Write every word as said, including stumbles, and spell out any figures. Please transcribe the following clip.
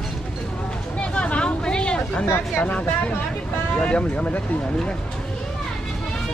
อันกับกานากับเดี๋ยวเดี๋ยวมันเหลือมันจะตีอันนี้นะ